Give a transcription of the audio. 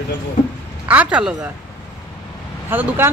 आप चालोगा? हाँ, तो दुकान।